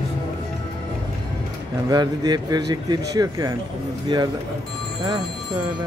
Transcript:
Yani verdi diye hep verecek diye bir şey yok yani. Bir yerde. Ha şöyle.